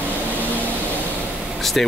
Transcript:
Stay